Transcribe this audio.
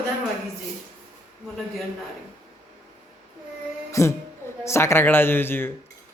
વધારે વાગી જઈ, મને ધ્યાન ના રહ્યું. સાકરા ગળા જેવું જીવ.